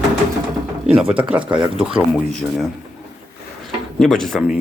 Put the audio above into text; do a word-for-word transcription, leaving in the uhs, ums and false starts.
I nawet ta kratka jak do chromu idzie, nie? Nie będzie sami.